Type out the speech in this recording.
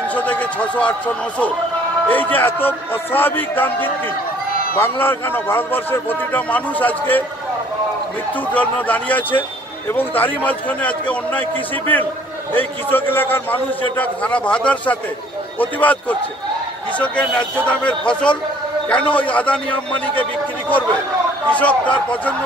300 থেকে 600, 800, 900, এই যে এত অস্বাভাবিক দাম বৃদ্ধি, বাংলার কেন ভারতবর্ষের প্রতিটা মানুষ আজকে মৃত্যুর জন্য দাঁড়িয়ে আছে। এবং তারই মাঝখানে আজকে অন্যায় কৃষি বিল, এই কৃষক এলাকার মানুষ যেটা সারা বাধার সাথে প্রতিবাদ করছে, কৃষকের ন্যায্য দামের ফসল কেন ওই আদানি আম্বানিকে বিক্রি করবে? কৃষক তার পছন্দ।